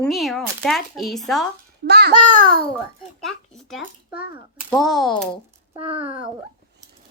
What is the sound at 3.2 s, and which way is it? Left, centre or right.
A child's voice, centre.